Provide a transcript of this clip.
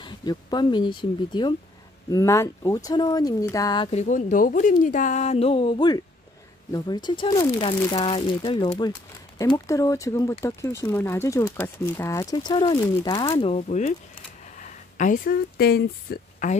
6번 미니 심비디움 15,000원입니다. 그리고 노블입니다. 노블 7,000원이랍니다. 얘들 노블 애목대로 지금부터 키우시면 아주 좋을 것 같습니다. 7,000원입니다. 노블. 아이스 댄스.